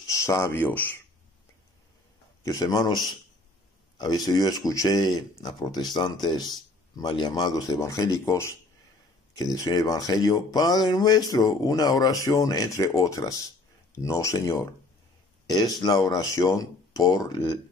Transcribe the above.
Sabios. Que los hermanos, a veces yo escuché a protestantes mal llamados evangélicos que decían el Evangelio, Padre nuestro, una oración entre otras. No, señor, es la oración por